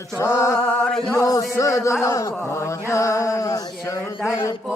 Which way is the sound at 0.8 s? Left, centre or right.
Centre.